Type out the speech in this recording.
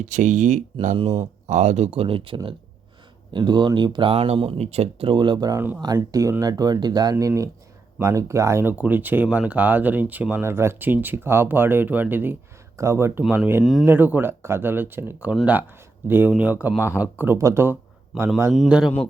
చెయ్యి నన్ను ఆదుకొనుచున్నది. ఇదిగో నీ ప్రాణము, నీ శత్రువుల ప్రాణము అంటి ఉన్నటువంటి దానిని మనకి ఆయన కుడి చేయి మనకు ఆదరించి మనం రక్షించి కాపాడేటువంటిది. కాబట్టి మనం ఎన్నడూ కూడా కదలచకుండా దేవుని యొక్క మహాకృపతో మనమందరము.